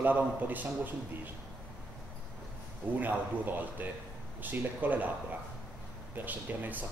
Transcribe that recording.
Un po' di sangue sul viso. Una o due volte si leccò le labbra per sentirne il sapore.